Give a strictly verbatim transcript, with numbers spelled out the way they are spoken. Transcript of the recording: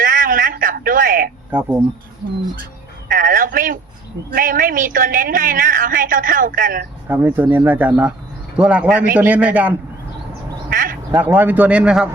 ล่างนะกลับด้วย ครับผม อ่าแล้วไม่ไม่ไม่มีตัวเน้นให้นะ เอาให้เท่าๆกัน ครับมีตัวเน้นนะอาจารย์เนาะตัวหลักร้อยมีตัวเน้นไหมอาจารย์ ฮะ หลักร้อยมีตัวเน้นไหมครับ